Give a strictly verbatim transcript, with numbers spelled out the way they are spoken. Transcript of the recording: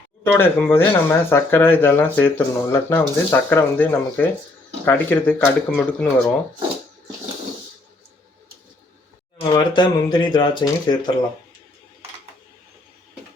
சூட்டோடு இருக்கும்போதே நம்ம சர்க்கரை இதெல்லாம் சேர்த்துடணும். இல்லாட்டினா வந்து சர்க்கரை வந்து நமக்கு கடிக்கிறதுக்கு கடுக்கு முடுக்குன்னு வரும். நம்ம வறுத்த முந்திரி திராட்சையும் சேர்த்துடலாம்.